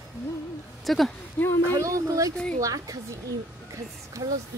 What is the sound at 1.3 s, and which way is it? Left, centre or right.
Speech, left.